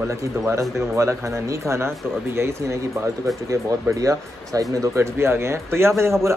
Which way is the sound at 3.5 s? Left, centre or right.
Right.